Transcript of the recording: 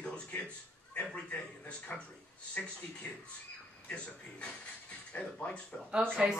Those kids, every day in this country, 60 kids disappear. Hey, the bikes fell. Okay.